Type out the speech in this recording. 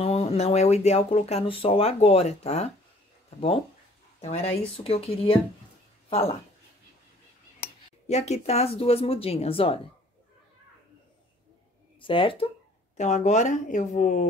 Não é o ideal colocar no sol agora, tá? Tá bom? Então, era isso que eu queria falar. E aqui tá as duas mudinhas, olha. Certo? Então, agora eu vou.